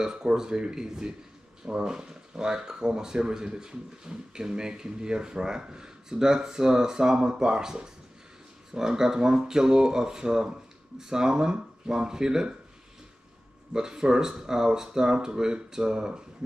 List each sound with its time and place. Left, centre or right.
0.0 s speech: centre
13.7 s speech: centre